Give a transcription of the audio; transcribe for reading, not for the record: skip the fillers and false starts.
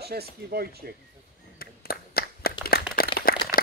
Krzeski Wojciech.